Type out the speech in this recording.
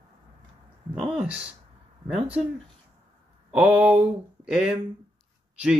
Nice. Mountain. OMG.